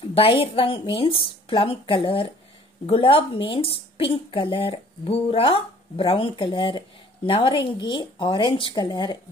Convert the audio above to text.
Bair rang means plum color. Gulab means pink color. Bhura brown color. Narangi orange color.